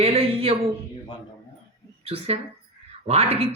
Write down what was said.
ఇయ్యవు. చూసా, వాటికి.